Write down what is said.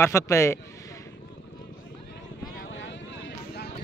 मार्फत पे।